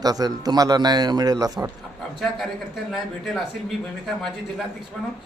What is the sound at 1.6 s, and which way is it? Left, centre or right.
Speech, right.